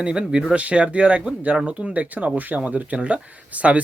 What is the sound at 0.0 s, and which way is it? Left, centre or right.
Speech, right.